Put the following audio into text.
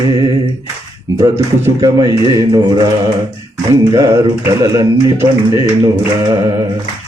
బ్రతుకు సుఖమయ్యేనురా, బంగారు కలలన్నీ పండేనురా.